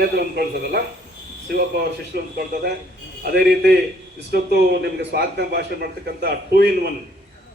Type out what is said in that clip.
ಅಂದ್ಕೊಳ್ತದಲ್ಲ, ಶಿವಪ್ಪ ಅವರ ಶಿಷ್ಯರು ಅಂದ್ಕೊಳ್ತದೆ. ಅದೇ ರೀತಿ ಇಷ್ಟೊತ್ತು ನಿಮಗೆ ಸ್ವಾಗತ ಭಾಷಣ ಮಾಡ್ತಕ್ಕಂಥ 2 in 1.